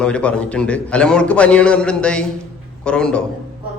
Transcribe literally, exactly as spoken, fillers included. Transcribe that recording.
അവർ പറഞ്ഞിട്ടുണ്ട്. അലമോൾക്ക് പനിയാണ് പറഞ്ഞിട്ട് എന്തായി, കുറവുണ്ടോ?